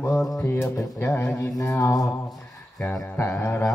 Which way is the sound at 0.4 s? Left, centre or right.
Left.